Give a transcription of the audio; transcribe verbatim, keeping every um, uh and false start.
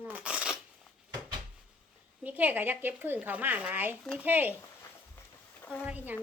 มีแค่ก็อยากเก็บพื้นเขามาหลายมีแค่ เอออีหยัง